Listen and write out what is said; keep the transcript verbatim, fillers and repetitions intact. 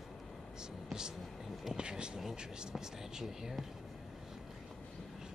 See, this is an interesting, interesting statue here.